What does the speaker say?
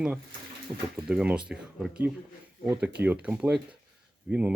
Ну, тобто 90-х років. Отакий от комплект. Він у